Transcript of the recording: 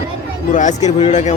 বন্ধুরা, আজকের ভিডিওটা কেমন?